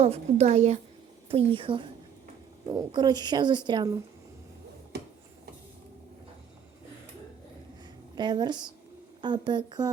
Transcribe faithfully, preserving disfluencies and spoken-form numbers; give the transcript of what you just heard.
Куда я поїхав? Ну, короче, сейчас застряну. Реверс. А П К.